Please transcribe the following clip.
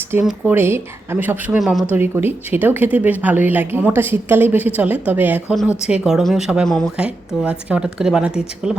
Steam করে আমি সবসময় মোমো তৈরি করি, সেটাও খেতে বেশ ভালোই লাগে। মোমোটা শীতকালেই বেশি চলে, তবে এখন হচ্ছে গরমেও সবাই মোমো খায়। তো আজকে হঠাৎ করে বানাতে ইচ্ছে করলো।